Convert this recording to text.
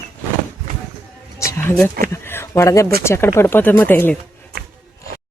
జాగ్రత్తగా, వడదెబ్బ వచ్చి ఎక్కడ పడిపోతామో తెలియదు.